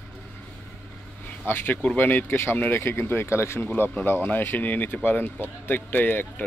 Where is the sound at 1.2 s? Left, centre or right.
Left.